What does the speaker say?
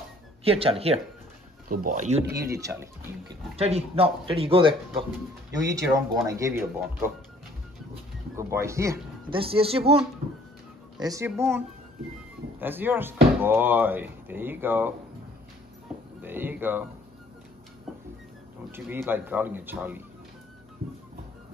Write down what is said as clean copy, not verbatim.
Here, Charlie, here. Good boy. You eat it, Charlie. You get Teddy, no, Teddy, you go there. Go. You eat your own bone. I gave you a bone. Go. Good boy. Here. That's your bone. That's your bone. That's yours. Good boy. There you go. There you go. Don't you be like growling at Charlie.